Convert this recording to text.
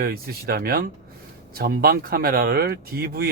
있으시다면 전방 카메라를 DV.